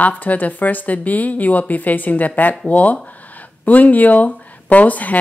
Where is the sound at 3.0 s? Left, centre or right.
Left.